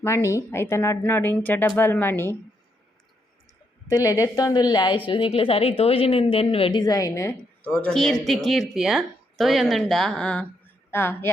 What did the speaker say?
ಮಣಿ ಐತ ನಡ್ ನಡು ಇಂಚ ಡಬಲ್ ಮಣಿ. ತುಲೆ ದೆತ್ತೊಂದುಲ್ಲೆ ಆಯುಷ್ ನಿಕ್ಲೆ ಸರಿ ತೋಜಿನಿಂದ ಎನ್ನುವೆ ಡಿಸೈನ್. ಕೀರ್ತಿ ಕೀರ್ತಿ. ತೋಜೊಂದುಂಡಾ? ಹಾಂ.